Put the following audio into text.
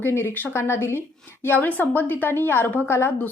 निरीक्षकांना दिली. यावेळी संबंधितांनी या अर्भकाला.